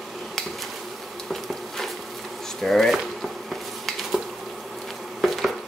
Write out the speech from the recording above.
Stir it.